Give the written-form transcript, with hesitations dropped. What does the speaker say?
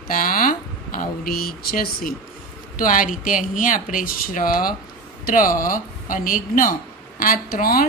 આવડી જશે. તો આ રીતે અહીં આપણે શ્ર, ત્ર અને જ્ઞ આ ત્રણ.